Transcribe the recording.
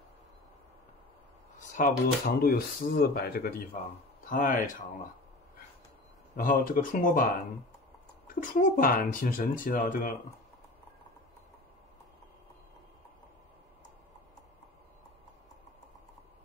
差不多长度有400，这个地方太长了。然后这个触摸板挺神奇的，这个。